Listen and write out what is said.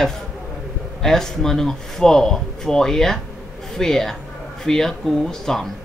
F F ស្មើនឹង for for ear fair fair គូសំ។